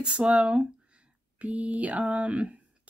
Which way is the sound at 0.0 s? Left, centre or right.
Centre.